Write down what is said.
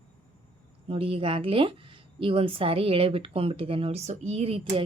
ನೋಡಿ, ಈಗಾಗಲೇ ಈ ಒಂದು ಸಾರಿ ಎಳೆ ಬಿಟ್ಕೊಂಡ್ಬಿಟ್ಟಿದೆ ನೋಡಿ. ಸೊ ಈ ರೀತಿಯಾಗಿ.